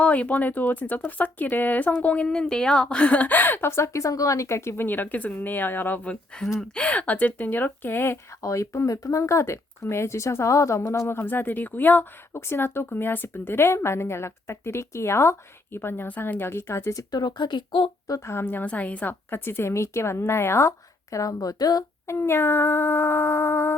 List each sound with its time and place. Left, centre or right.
0.0 s speech: left
2.2 s a woman's voice: centre; by 3.7 s left
3.7 s a woman's voice: left
4.9 s speech: left
8.4 s speech: left
11.1 s speech: left
12.3 s speech: left
18.3 s speech: left
18.6 s speech: left
19.3 s a woman's voice: left
22.0 s speech: left